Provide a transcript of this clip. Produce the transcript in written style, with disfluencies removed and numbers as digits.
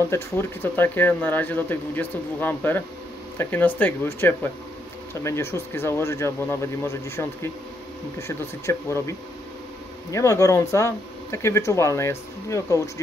Te czwórki to takie na razie do tych 22 amper, takie na styk, bo już ciepłe. Trzeba będzie szóstki założyć albo nawet i może dziesiątki, bo to się dosyć ciepło robi. Nie ma gorąca, takie wyczuwalne jest, i około.